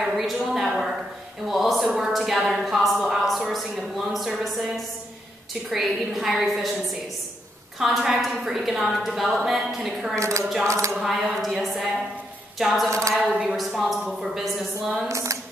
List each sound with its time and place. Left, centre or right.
0.0 s a sound: centre
5.5 s a woman's voice: centre
10.1 s speech: right
10.4 s a woman's voice: centre
13.6 s a woman's voice: centre
15.0 s speech: right